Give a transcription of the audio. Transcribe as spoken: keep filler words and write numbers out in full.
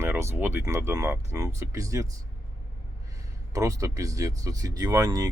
Розводить на донати. Ну, це піздець. Просто піздець. Оці диванні.